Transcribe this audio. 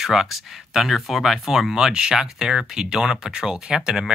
Trucks, Thunder 4x4, Mud, Shock Therapy, Donut Patrol, Captain America.